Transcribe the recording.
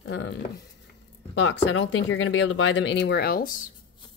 box. I don't think you're going to be able to buy them anywhere else.